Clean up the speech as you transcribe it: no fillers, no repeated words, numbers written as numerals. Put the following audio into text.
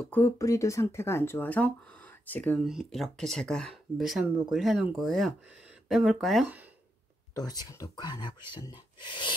그 뿌리도 상태가 안 좋아서 지금 이렇게 제가 물삽목을 해 놓은 거예요. 빼볼까요? 또 지금 녹화 안 하고 있었네.